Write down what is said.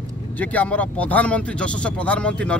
ଯିଏକି ଆମର ପ୍ରଧାନମନ୍ତ୍ରୀ, ଯଶସ୍ୱୀ ପ୍ରଧାନମନ୍ତ୍ରୀ।